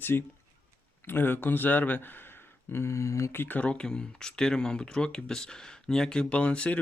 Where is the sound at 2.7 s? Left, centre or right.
Left.